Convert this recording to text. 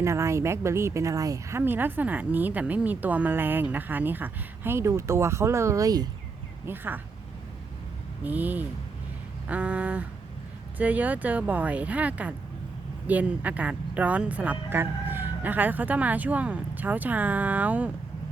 อะไรแบล็คเบอร์รี่เป็นอะไร ถ้ามีลักษณะนี้แต่ไม่มีตัวแมลงนะคะนี่ค่ะ ให้ดูตัวเขาเลย นี่ค่ะ นี่ เจอเยอะเจอบ่อย ถ้าอากาศ เย็นอากาศร้อนสลับกัน นะคะ เขาจะมาช่วงเช้าเช้า